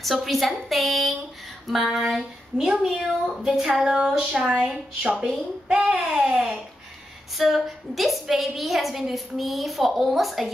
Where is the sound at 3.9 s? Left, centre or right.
Centre.